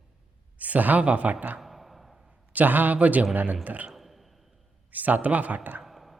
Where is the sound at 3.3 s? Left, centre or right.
Right.